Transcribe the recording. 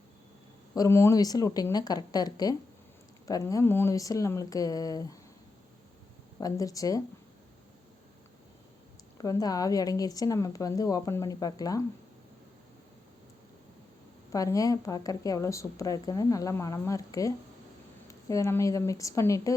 ஒரு 3 விசில் விட்டிங்கன்னா கரெக்டாக இருக்குது. பாருங்கள், 3 விசில் நம்மளுக்கு வந்துருச்சு. இப்போ வந்து ஆவி அடங்கிருச்சு. நம்ம இப்போ வந்து ஓப்பன் பண்ணி பார்க்கலாம். பாருங்கள், பார்க்குறக்கே எவ்வளோ சூப்பராக இருக்குன்னு, நல்லா மணமாக இருக்குது. இதை நம்ம இதை மிக்ஸ் பண்ணிவிட்டு.